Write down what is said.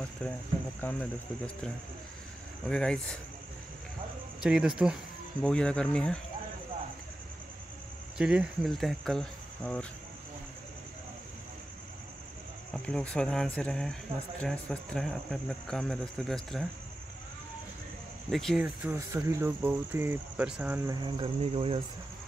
मस्त रहें, अपने अपने काम में दोस्तों व्यस्त रहें। ओके गाइस, चलिए दोस्तों बहुत ज़्यादा गर्मी है, चलिए मिलते हैं कल। और आप लोग सावधान से रहें, मस्त रहें, स्वस्थ रहें, अपने अपने काम में दोस्तों व्यस्त रहें। देखिए तो सभी लोग बहुत ही परेशान में हैं गर्मी की वजह से।